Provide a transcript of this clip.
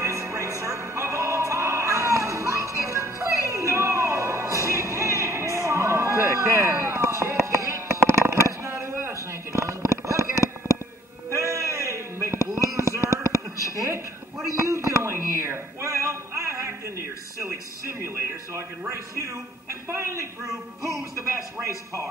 Racer of all time! Lightning McQueen! No! Chick Hicks! Chick Hicks. Chick Hicks? That's not who I was thinking of, but okay. Hey, McLoser! Chick, what are you doing here? Well, I hacked into your silly simulator so I can race you and finally prove who's the best race car.